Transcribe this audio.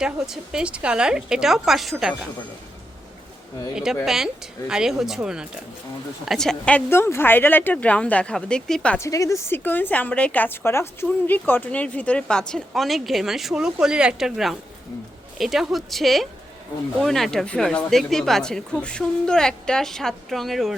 এটা হচ্ছে paste colour, এটাও 500 টাকা। 500 টাকা। হ্যাঁ, এটা প্যান্ট আর এ হচ্ছে ওড়নাটা। আচ্ছা, একদম ভাইরাল একটা গ্রাউন্ড দেখাবো, দেখতেই পাচ্ছেন এটা কিন্তু সিকোয়েন্স আমরা কাজ করা, চুনরি কটনের ভিতরে পাচ্ছেন, অনেক ঘের, মানে 16 কলির একটা গ্রাউন্ড। এটা হচ্ছে ওড়নাটা ভিউয়ার্স, দেখতেই পাচ্ছেন খুব সুন্দর একটা সাত রঙের ওড়না।